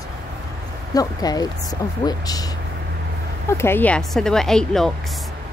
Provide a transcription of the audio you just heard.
Lock gates of which... Okay, yeah, so there were 8 locks.